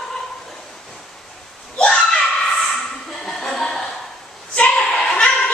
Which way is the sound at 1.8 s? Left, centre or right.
Centre.